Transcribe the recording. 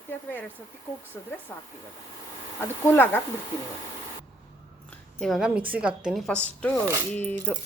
ಅಥವಾ ಎರಡು ಸರ್ತಿ ಕೂಗ್ಸಿದ್ರೆ ಸಾಕು. ಇವಾಗ ಅದು ಕೂಲಾಗಕ್ಕೆ ಬಿಡ್ತೀನಿ. ಇವಾಗ ಮಿಕ್ಸಿಗೆ ಹಾಕ್ತೀನಿ. ಫಸ್ಟು ಇದು.